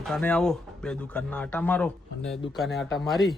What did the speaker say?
દુકાને આવો, બે દુકાનના આટા મારો અને દુકાને આટા મારી.